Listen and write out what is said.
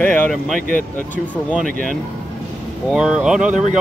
Payout, I might get a 2-for-1 again. Or, oh no, there we go.